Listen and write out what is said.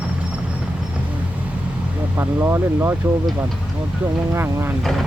เราปั่นล้อเล่นล้อโชว์ไปก่อนเพราะช่วงว่างๆงานไป